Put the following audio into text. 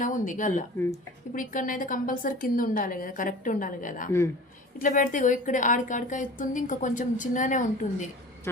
ఉంది గల్లా. ఇప్పుడు ఇక్కడనైతే కంపల్సరీ కింద ఉండాలి కదా, కరెక్ట్ ఉండాలి కదా. ఇట్లా పెడితే ఇగో ఇక్కడ ఆడికాడిక ఎత్తుంది, ఇంకా కొంచెం చిన్నగానే ఉంటుంది.